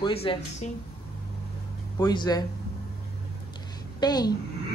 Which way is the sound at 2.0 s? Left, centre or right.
Centre.